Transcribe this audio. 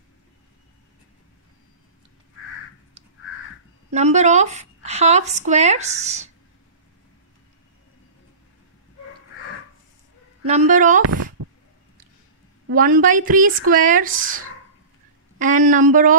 Number of half squares, number of 1 by 3 squares and number